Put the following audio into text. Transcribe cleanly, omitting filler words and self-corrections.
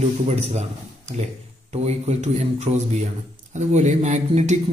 Loop പഠിച്ചതാണ് അല്ലേ? Tau equal to M cross B ആണ്. അതുപോലെ മാഗ്നറ്റിക്